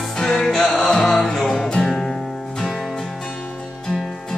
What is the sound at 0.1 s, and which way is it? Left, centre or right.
Music, centre.